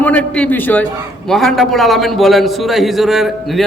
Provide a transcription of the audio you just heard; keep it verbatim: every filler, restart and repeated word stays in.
এমন একটি বিষয় মহান রাব্বুল আলামিন বলেন সূরা হিজরের।